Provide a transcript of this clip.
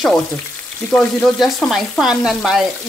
Short, because, you know, just for my fan and my,